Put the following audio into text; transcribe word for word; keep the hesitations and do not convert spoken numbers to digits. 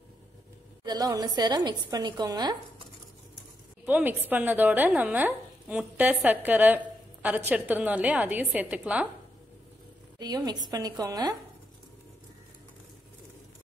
இதெல்லாம் ஒன்று சேர மிக்ஸ் பண்ணிக்கோங்க. இப்போ மிக்ஸ் பண்ணதோட நம்ம முட்டை சர்க்கரை அரைச்சி எடுத்துருந்தோம் இல்லையா, அதையும் சேர்த்துக்கலாம். இதையும் மிக்ஸ் பண்ணிக்கோங்க.